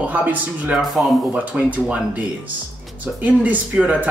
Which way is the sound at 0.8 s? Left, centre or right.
Centre.